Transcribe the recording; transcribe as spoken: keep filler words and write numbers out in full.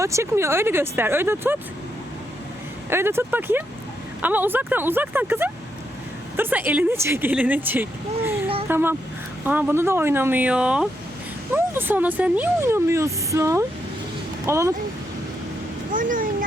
O çıkmıyor. Öyle göster. Öyle tut. Öyle tut bakayım. Ama uzaktan uzaktan kızım. Dur sen elini çek, elini çek. Tamam. Aa, bunu da oynamıyor. Ne oldu sana, sen niye oynamıyorsun? Alalım. Bunu.